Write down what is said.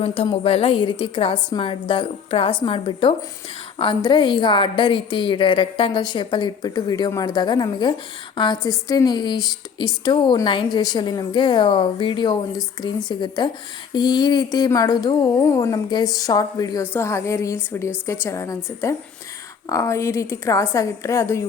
ಮೊಬೈಲ್ನ ಈ ರೀತಿ ಕ್ರಾಸ್ ಮಾಡಿಬಿಟ್ಟು, ಅಂದರೆ ಈಗ ಅಡ್ಡ ರೀತಿ ರೆಕ್ಟ್ಯಾಂಗಲ್ ಶೇಪಲ್ಲಿ ಇಟ್ಬಿಟ್ಟು ವಿಡಿಯೋ ಮಾಡಿದಾಗ ನಮಗೆ 16:9 ರೇಷಿಯೋಲಿ ನಮಗೆ ವಿಡಿಯೋ ಒಂದು ಸ್ಕ್ರೀನ್ ಸಿಗುತ್ತೆ. ಈ ರೀತಿ ಮಾಡೋದು ನಮಗೆ ಶಾರ್ಟ್ ವೀಡಿಯೋಸು ಹಾಗೆ ರೀಲ್ಸ್ ವೀಡಿಯೋಸ್ಗೆ ಚೆನ್ನಾಗಿ ಅನಿಸುತ್ತೆ. ಈ ರೀತಿ ಕ್ರಾಸ್ ಆಗಿಟ್ಟರೆ ಅದು.